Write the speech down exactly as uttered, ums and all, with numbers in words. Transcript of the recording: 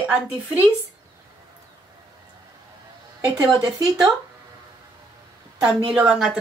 Antifrizz, este botecito también lo van a traer.